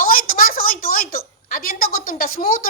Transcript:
ಹೋಯ್ತು ಮಾಂಸ, ಹೋಯ್ತು ಹೋಯ್ತು. ಅದೆಂತ ಗೊತ್ತುಂಟ, ಸ್ಮೂತ್.